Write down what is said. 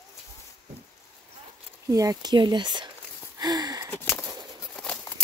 E aqui, olha só.